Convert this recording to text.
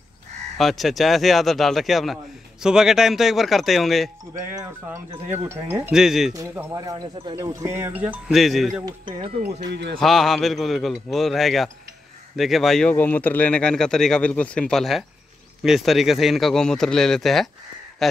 अच्छा, ऐसी आदत डाल रखी है आपने। सुबह के टाइम तो एक बार करते होंगे। सुबह और शाम जैसे ये उठेंगे। जी जी। तो ये तो हमारे आने से पहले उठ गए हैं अभी जब। जी जी। जब उठते हैं तो उसे भी जो है। हाँ हाँ बिल्कुल बिल्कुल, वो रह गया। देखिए भाइयों, गौमूत्र लेने का इनका तरीका बिल्कुल सिंपल है। इस तरीके से इनका गौमूत्र ले लेते हैं।